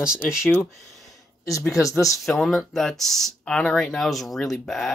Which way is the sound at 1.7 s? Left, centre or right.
Left.